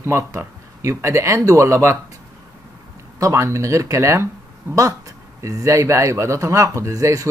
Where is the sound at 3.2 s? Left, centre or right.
Right.